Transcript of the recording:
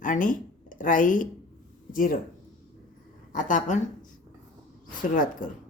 आणि राई, जिरं. आता आपण सुरुवात करू.